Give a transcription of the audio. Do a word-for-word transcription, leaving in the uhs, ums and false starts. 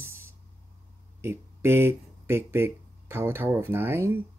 A big, big, big power tower of nine.